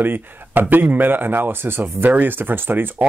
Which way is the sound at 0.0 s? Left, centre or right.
Right.